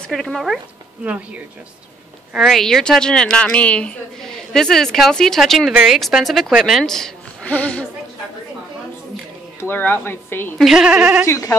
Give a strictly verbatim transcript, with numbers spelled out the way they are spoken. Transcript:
Ask her to come over? No, here, just. All right, you're touching it, not me. This is Kelsey touching the very expensive equipment. Blur out my face. There's two Kelsey.